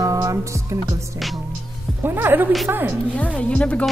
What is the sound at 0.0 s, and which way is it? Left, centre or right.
Music, right.